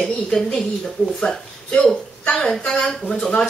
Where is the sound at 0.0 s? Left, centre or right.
Centre.